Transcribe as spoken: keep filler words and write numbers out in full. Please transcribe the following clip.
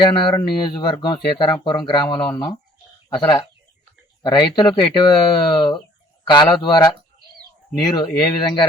విజయనగరం నియోజకవర్గం సీతారాంపురం గ్రామంలో ఉన్నాం. అసలు రైతులకు ఎటు కాలువ ద్వారా నీరు ఏ విధంగా?